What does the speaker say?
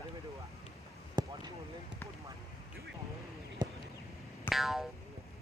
ได้ไปดูอ่ะ บอลนู่นเล่นโคตรมัน